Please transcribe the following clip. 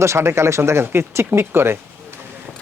শার্টের কালেকশন দেখেন কি চিকমিক করে।